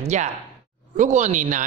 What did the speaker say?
亚。如果你拿